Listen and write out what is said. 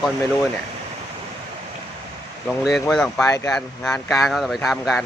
คนไม่รู้เนี่ย โรงเรียนก็ไม่ต้องไปกัน งานการก็ต้องไปทำกัน